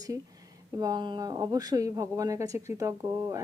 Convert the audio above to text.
এবং অবশ্যই ভগবানের কাছে কৃতজ্ঞ।